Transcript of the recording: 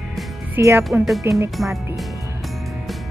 Siap untuk dinikmati.